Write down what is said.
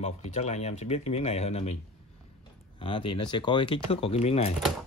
Mộc thì chắc là anh em sẽ biết cái miếng này hơn là mình. Đó, thì nó sẽ có cái kích thước của cái miếng này.